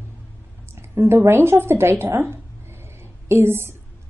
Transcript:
The range of the data is